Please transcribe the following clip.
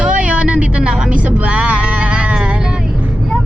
So, ayun, nandito na kami sa van.